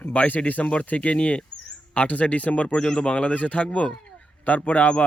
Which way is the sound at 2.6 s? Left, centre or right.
Left.